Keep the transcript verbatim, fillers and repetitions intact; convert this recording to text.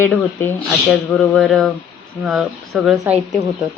होते, त्याचबरोबर सगळं साहित्य होतं.